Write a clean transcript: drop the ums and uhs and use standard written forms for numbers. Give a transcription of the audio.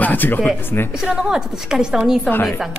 たちが多いですね。後ろの方はちょっとしっかりしたお兄さんお姉さんが。